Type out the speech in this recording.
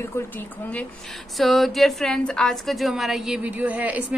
बिल्कुल ठीक होंगे। So dear friends, आज का जो हमारा ये वीडियो है इसमें